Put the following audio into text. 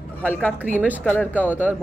हल्का creamish colour का होता है।